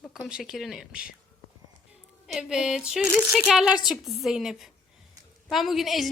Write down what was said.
Bakalım şekeri neymiş. Evet, şöyle şekerler çıktı Zeynep. Ben bugün.